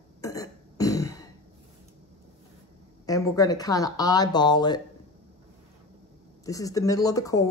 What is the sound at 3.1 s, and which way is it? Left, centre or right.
Speech, centre.